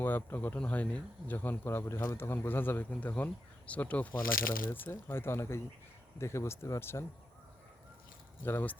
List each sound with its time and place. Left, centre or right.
0.0 s speech: left
8.4 s speech: left